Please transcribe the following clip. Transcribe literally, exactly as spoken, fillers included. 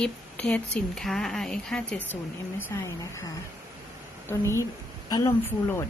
ลิป test สินค้า อาร์ เอ็กซ์ ห้าเจ็ดศูนย์ เอ็ม เอส ไอ นะคะ ตัวนี้พัดลม full load.